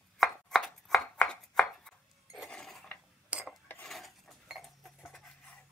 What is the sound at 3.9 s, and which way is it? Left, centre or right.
Cutlery, centre.